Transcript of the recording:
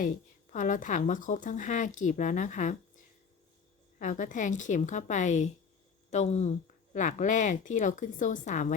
พอเราถักมาครบทั้ง 5 กลีบแล้วนะคะ เราก็แทงเข็มเข้าไป ตรงหลักแรกที่เราขึ้นโซ่3ไว้